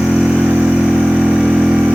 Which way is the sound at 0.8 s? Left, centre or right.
Centre.